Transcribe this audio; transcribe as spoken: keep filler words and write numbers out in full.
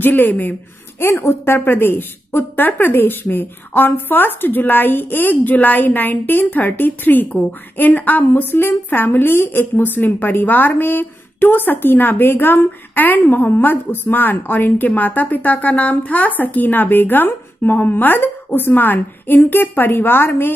जिले में, इन उत्तर प्रदेश, उत्तर प्रदेश में, on first July, एक जुलाई nineteen thirty three को, इन अ मुस्लिम फैमिली, एक मुस्लिम परिवार में, to Sakina Begum and Mohammad Usman, और इनके माता पिता का नाम था सकीना बेगम, मोहम्मद उस्मान। इनके परिवार में।